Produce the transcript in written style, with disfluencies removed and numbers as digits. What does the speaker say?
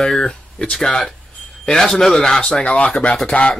There, it's got, and that's another nice thing I like about the Titan.